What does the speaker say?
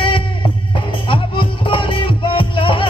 Abul Karim Bangla.